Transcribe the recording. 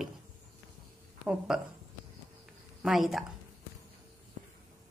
ഉപ്പ്, മൈദ.